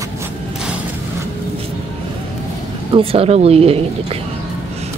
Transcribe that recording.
ये सारा वही है, ये देखें।